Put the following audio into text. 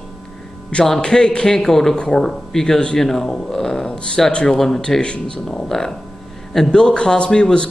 John Kay can't go to court because, you know, statute of limitations and all that. And Bill Cosby was